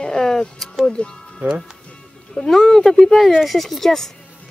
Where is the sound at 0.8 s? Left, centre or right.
Left.